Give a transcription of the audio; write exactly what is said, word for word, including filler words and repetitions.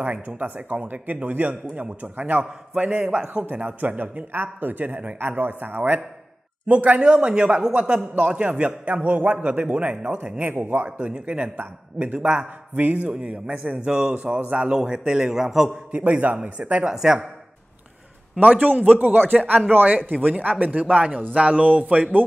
Hành chúng ta sẽ có một cái kết nối riêng cũng như một chuẩn khác nhau. Vậy nên các bạn không thể nào chuyển được những app từ trên hệ điều hành Android sang iOS. Một cái nữa mà nhiều bạn cũng quan tâm đó chính là việc em Huawei Watch giê tê bốn này nó có thể nghe cuộc gọi từ những cái nền tảng bên thứ ba, ví dụ như Messenger, Zalo hay Telegram không. Thì bây giờ mình sẽ test bạn xem. Nói chung với cuộc gọi trên Android ấy, thì với những app bên thứ ba như Zalo, Facebook.